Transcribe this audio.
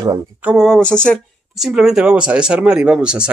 Arranque. ¿Cómo vamos a hacer? Pues simplemente vamos a desarmar y vamos a sacar.